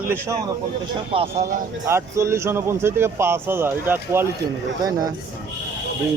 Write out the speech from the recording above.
4800, 4900, 5000। 48, 49 থেকে 5000, এটা কোয়ালিটি অনুযায়ী, তাই না?